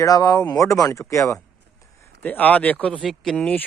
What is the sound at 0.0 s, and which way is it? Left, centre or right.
Speech, left.